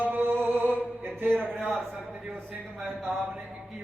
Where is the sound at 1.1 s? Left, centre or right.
Right.